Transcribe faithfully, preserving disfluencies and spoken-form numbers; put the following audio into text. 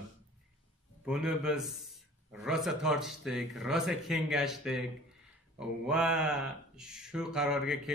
Buni biz rosa tortishdik, rosa kengashdik va shu qarorga.